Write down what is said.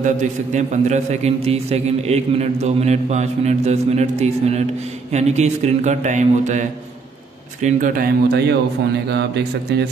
आप देख सकते हैं 15 second, 30 second, 1 minute, 2 minute, 5 minute, 10 minute, 30 minute, यानी कि स्क्रीन का टाइम होता है, स्क्रीन का टाइम होता है ये ऑफ होने का। आप देख सकते हैं जैसे।